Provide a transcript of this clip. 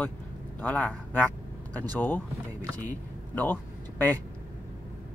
Đó là gạt cần số về vị trí đỗ chữ P.